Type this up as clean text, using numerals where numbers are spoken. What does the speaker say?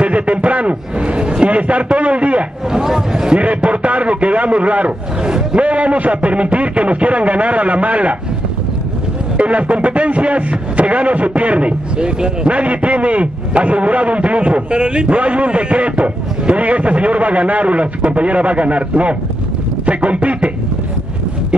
Desde temprano y estar todo el día y reportar lo que veamos raro. No vamos a permitir que nos quieran ganar a la mala. En las competencias se gana o se pierde. Sí, claro. Nadie tiene asegurado un triunfo. No hay un decreto que diga este señor va a ganar o la compañera va a ganar. No, se compite.